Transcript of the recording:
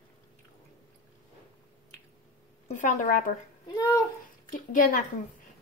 We found the wrapper. No. Get a napkin.